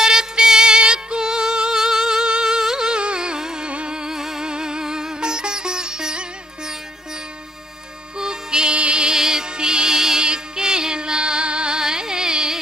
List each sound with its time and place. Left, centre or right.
0.0 s music: right
3.0 s music: right
3.6 s music: right
4.2 s music: centre
4.5 s sitar: right
8.2 s music: right
9.1 s music: centre
11.8 s carnatic music: right